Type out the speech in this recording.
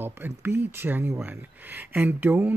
And be genuine and don't.